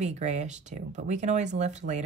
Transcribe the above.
Be grayish too, but we can always lift later.